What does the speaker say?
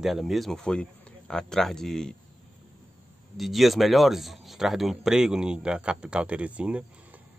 Dela mesmo, foi atrás de dias melhores, atrás de um emprego na capital Teresina.